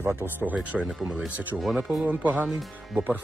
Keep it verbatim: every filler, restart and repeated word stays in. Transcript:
Льва Толстого, якщо я не помилився. Чого Наполеон поганий? Бо парф.